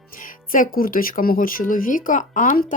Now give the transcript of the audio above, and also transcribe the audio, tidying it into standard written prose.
Це курточка мого чоловіка Анта.